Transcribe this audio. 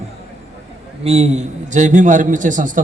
मी जय भीम आर्मीचे संस्था.